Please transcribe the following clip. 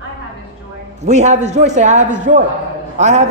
I have his joy. We have his joy. Say, I have his joy. I have